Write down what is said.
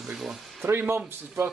Big one. 3 months is broken.